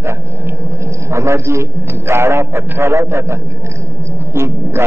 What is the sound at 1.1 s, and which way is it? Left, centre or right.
A man's voice, right.